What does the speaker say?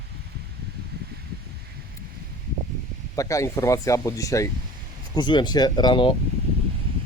Taka informacja, bo dzisiaj wkurzyłem się rano.